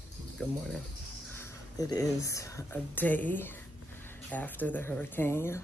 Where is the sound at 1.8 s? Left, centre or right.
Centre.